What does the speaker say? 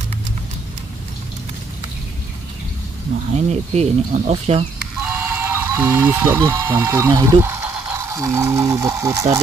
Nah ini oke, ini on off ya. Wih, lihat deh, lampunya hidup. Wih, berputar.